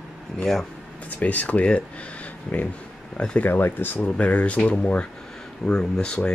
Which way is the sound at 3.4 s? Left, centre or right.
Left.